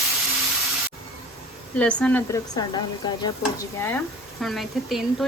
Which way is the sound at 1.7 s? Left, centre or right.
Centre.